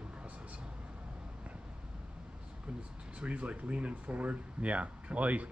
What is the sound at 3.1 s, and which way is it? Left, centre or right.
Speech, right.